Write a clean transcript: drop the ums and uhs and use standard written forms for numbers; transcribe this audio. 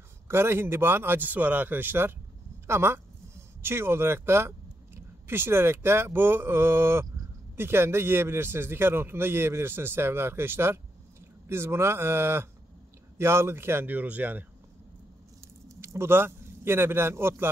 Kara hindibağın acısı var arkadaşlar. Ama çiğ olarak da pişirerek de bu diken de yiyebilirsiniz. Diken otunu da yiyebilirsiniz sevgili arkadaşlar. Biz buna yağlı diken diyoruz yani. Bu da yenebilen otlar.